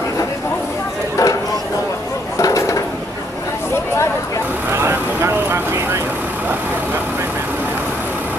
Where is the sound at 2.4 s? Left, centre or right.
Left.